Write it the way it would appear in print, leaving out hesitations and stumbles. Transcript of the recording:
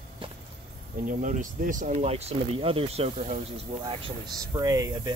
And you'll notice this, unlike some of the other soaker hoses, will actually spray a bit